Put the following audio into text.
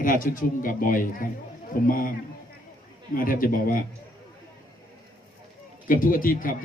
ธาตุชุมกับบ่อยครับ ผมมาแทบจะบอกว่า เกือบทุกอาทิตย์ครับ